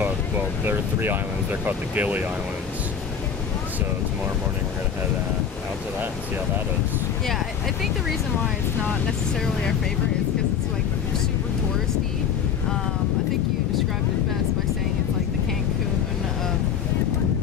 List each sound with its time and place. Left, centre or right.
0.7 s speech: right